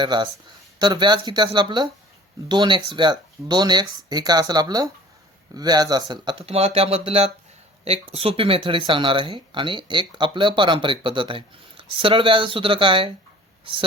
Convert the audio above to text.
रास. तर व्याज किती असेल आपलं? 2x व्याज. 2x हे काय असेल आपलं? व्याज असेल. आता तुम्हाला त्याबद्दल एक सोपी मेथड सांगणार आहे आणि एक आपलं पारंपरिक पद्धत आहे. सरळ व्याज सूत्र काय आहे?